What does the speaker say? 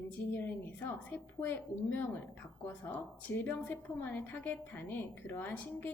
엔지니어링에서 세포의 운명을 바꿔서 질병 세포만을 타겟하는 그러한 신개.